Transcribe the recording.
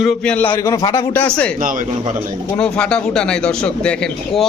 European Lahori কোনো ফাটা ফুটা আছে? না ভাই, কোনো ফাটা নাই। কোনো ফাটা ফুটা নাই দর্শক, দেখেন।